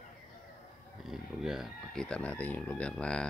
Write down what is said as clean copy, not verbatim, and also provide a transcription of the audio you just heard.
Ayan, lugar. Pakita natin yung lugar na.